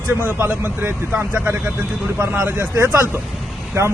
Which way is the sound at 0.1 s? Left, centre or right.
Right.